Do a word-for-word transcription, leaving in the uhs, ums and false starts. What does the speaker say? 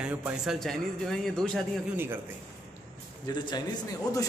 पाँच साल चाइनीज़ जो हैं, ये दो शादियाँ क्यों नहीं करते? जेह्ड़े चाइनीज ने, ओह् दो।